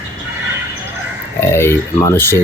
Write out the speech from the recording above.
এই মানুষের।